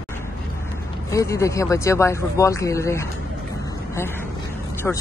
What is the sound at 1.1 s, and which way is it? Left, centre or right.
Speech, centre.